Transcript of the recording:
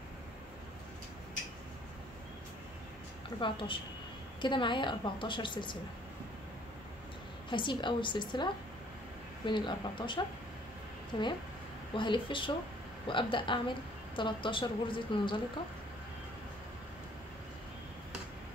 14. كده معايا 14 سلسلة. هسيب أول سلسلة من ال14، تمام، وهلف الشغل وابدأ اعمل 13 غرزة منزلقة.